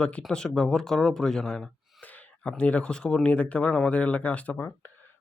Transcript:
বা কীটনাশক ব্যবহার করারও প্রয়োজন হয় না। আপনি এটা খোঁজখবর নিয়ে দেখতে পারেন, আমাদের এলাকায় আসতে পারেন।